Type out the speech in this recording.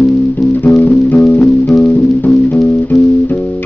(no speech)